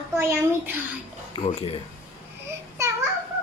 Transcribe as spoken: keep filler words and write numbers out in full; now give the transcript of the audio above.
ตัวยังไม่ตาย โอเค แต่ว่า